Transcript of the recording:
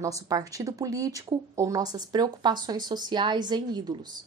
Nosso partido político ou nossas preocupações sociais em ídolos.